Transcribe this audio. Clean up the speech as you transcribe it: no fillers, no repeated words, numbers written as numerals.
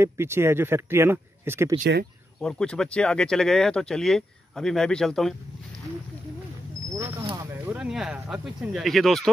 पीछे है जो फैक्ट्री है ना, इसके पीछे है। और कुछ बच्चे आगे चले गए हैं, तो चलिए अभी मैं भी चलता हूँ। देखिए दोस्तों।